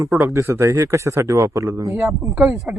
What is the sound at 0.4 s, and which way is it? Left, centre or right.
Speech, right.